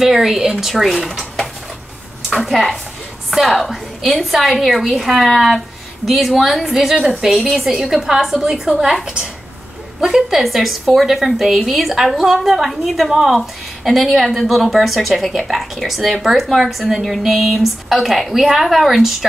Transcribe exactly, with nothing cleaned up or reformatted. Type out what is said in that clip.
Very intrigued. Okay, so inside here we have these ones. These are the babies that you could possibly collect. Look at this, there's four different babies. I love them, I need them all. And then you have the little birth certificate back here. So they have birthmarks and then your names. Okay, we have our instructions.